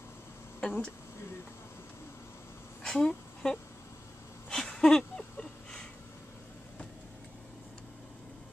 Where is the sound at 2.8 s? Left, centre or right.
Centre.